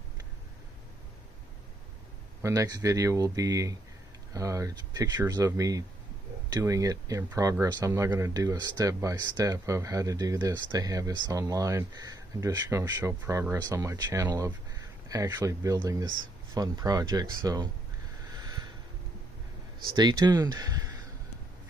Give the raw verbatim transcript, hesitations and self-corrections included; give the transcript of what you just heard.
My next video will be uh, pictures of me doing it in progress. I'm not gonna do a step-by-step of how to do this. They have this online. I'm just gonna show progress on my channel of actually building this fun project. So stay tuned.